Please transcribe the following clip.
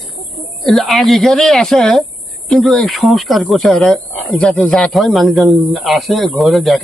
আগেকারই আছে, কিন্তু এই সংস্কার করছে এরা, যাতে জাত হয়, মানুষজন আসে ঘরে দেখে।